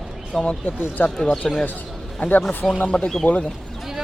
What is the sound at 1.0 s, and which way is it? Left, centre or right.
Speech, left.